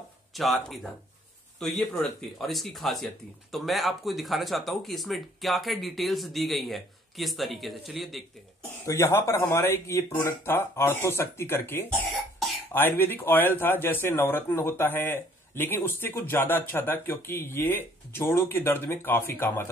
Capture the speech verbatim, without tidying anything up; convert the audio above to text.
चार इधर। तो ये प्रोडक्ट थी और इसकी खासियत थी। तो मैं आपको दिखाना चाहता हूं कि इसमें क्या क्या डिटेल्स दी गई है किस तरीके से, चलिए देखते हैं। तो यहां पर हमारा एक ये प्रोडक्ट था आर्थो शक्ति करके, आयुर्वेदिक ऑयल था, जैसे नवरत्न होता है, लेकिन उससे कुछ ज्यादा अच्छा था क्योंकि ये जोड़ों के दर्द में काफी काम आता।